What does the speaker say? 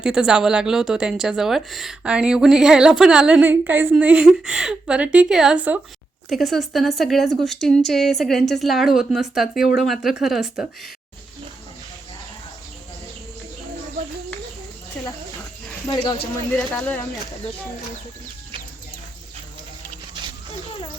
तिथं जावं लागलं होतं त्यांच्याजवळ आणि कुणी घ्यायला पण आलं नाही, काहीच नाही. बरं ठीक आहे, असो. ते कसं असतं ना, सगळ्याच गोष्टींचे सगळ्यांचेच लाड होत नसतात, एवढं मात्र खरं असतं. चला, भडगावच्या मंदिरात आलोय आम्ही आता दर्शन घेण्यासाठी.